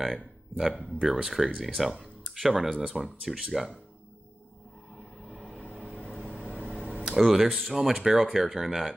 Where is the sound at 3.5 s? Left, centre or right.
Centre.